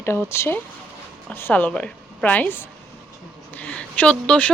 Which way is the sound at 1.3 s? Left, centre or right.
Left.